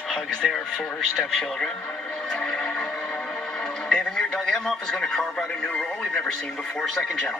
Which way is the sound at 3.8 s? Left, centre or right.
Centre.